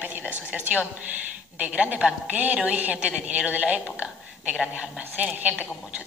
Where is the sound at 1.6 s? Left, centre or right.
Right.